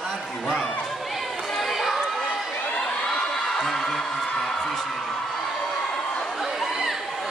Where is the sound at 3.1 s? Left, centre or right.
Centre.